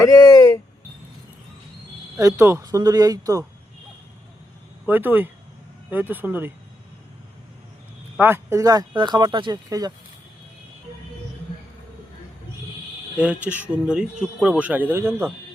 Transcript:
রে। এই তো সুন্দরী, এই তো, কই তুই? এই তো সুন্দরী, আয় এদিকে আয়, খাবারটা আছে, খেয়ে যা। এ হচ্ছে সুন্দরী, চুপ করে বসে আছে, দেখেছেন তো?